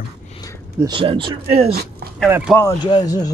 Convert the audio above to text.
The sensor is, and I apologize, this